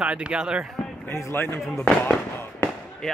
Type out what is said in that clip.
Tied together. And he's lighting them from the bottom up. Yeah.